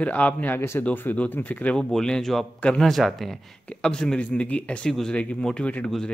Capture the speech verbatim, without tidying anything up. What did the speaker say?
फिर आपने आगे से दो दो तीन फ़िक्रे वो बोलने हैं जो आप करना चाहते हैं कि अब से मेरी ज़िंदगी ऐसी गुजरेगी, मोटिवेटेड गुजरेगी।